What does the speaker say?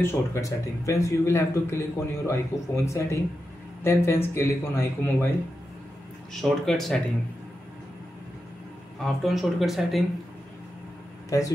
Shortcut setting. Friends, you will have to click on your iQOO phone setting. Then friends, click on iQOO mobile shortcut setting. After on shortcut setting, friends,